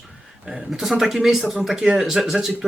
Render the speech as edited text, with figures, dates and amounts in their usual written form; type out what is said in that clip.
No to są takie miejsca, to są takie rzeczy, które